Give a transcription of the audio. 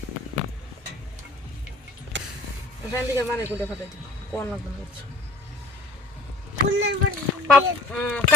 এখান থেকে মানে কোনটা ফাটাই দিব, কোন লাগবে না কিছু।